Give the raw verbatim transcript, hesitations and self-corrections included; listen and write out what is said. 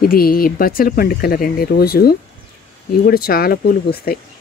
ఇది బచ్చల పండు కలర్ అండి రోజు. ఇవి కూడా చాలా పూలు పూస్తాయి.